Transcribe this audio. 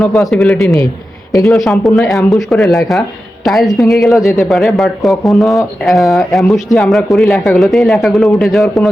Possibility নেই। এগুলো সম্পূর্ণ অ্যাম্বুশ করে লেখা। টাইলস ভেঙে গেলেও যেতে পারে, বাট কখনো অ্যাম্বুশ যে আমরা করি লেখাগুলোতে, এই লেখাগুলো উঠে যাওয়ার কোনো